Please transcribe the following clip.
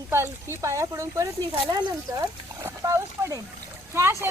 पालखी पाया पडून परत निघाल्यानंतर पाऊस पडेल. ह्या.